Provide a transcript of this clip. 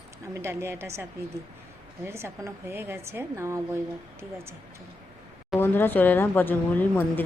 আমি ডালিয়াটা চাপিয়ে দিই। ডালিয়াটা চাপানো হয়ে গেছে, নামাবো এবার, ঠিক আছে, চলো। বন্ধুরা, চলে এলাম বজরংবলী মন্দির।